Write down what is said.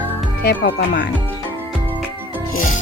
แค่พอประมาณ โอเค